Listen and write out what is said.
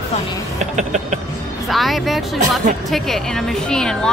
Funny. Because I've actually left a ticket in a machine in Long